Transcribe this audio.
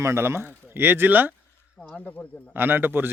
మండలమా? ఏ జిల్లా? అనంతపూర్ జిల్లా. అనంతపూర్.